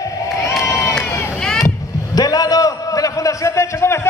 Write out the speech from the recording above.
Del lado de la Fundación Techo, ¿cómo está?